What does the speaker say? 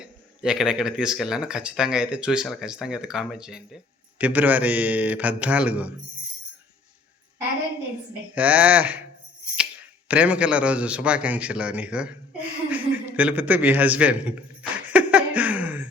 ఎక్కడెక్కడ తీసుకెళ్ళాను ఖచ్చితంగా అయితే చూసి ఖచ్చితంగా అయితే కామెంట్ చేయండి. ఫిబ్రవరి 14 ప్రేమికుల రోజు శుభాకాంక్షలు నీకు తెలుపుతూ మీ హస్బెండ్.